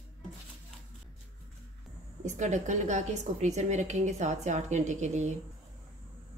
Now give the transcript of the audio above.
इसका ढक्कन लगा के इसको फ्रीज़र में रखेंगे 7 से 8 घंटे के लिए।